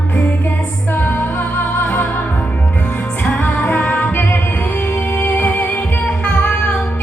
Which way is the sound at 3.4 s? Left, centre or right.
Left.